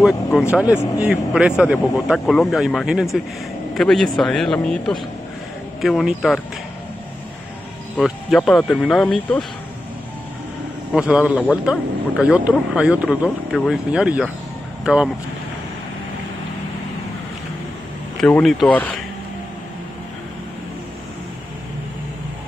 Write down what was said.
González y Fresa de Bogotá, Colombia. Imagínense qué belleza, amiguitos. Qué bonita arte. Pues ya para terminar, amiguitos, vamos a dar la vuelta, porque hay otros dos que voy a enseñar y ya acabamos. Qué bonito arte.